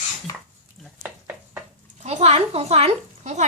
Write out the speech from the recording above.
ของขวัญของขวัญของขวัญ